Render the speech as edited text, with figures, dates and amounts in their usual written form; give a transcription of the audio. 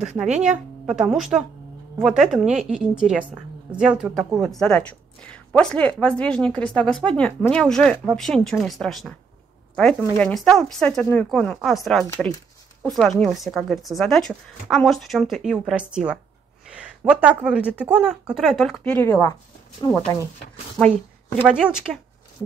Вдохновение, потому что вот это мне и интересно. Сделать вот такую вот задачу. После воздвижения Креста Господня мне уже вообще ничего не страшно. Поэтому я не стала писать одну икону, а сразу три. Усложнила себе, как говорится, задачу, а может, в чем-то и упростила. Вот так выглядит икона, которую я только перевела. Ну вот они, мои переводилочки.